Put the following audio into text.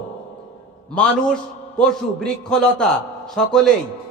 মানুষ, পশু, বৃক্ষলতা সকলেই।